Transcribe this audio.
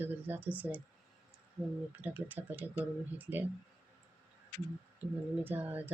घरी जातच नाही. मग मी पण आपल्या चपात्या करून घेतल्या. म्हणून मी.